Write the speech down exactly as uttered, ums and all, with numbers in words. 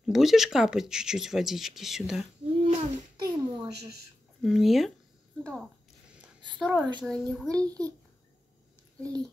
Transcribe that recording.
Будешь капать чуть-чуть водички сюда? Мам, ты можешь. Мне? Да. Осторожно, не выли. Ли.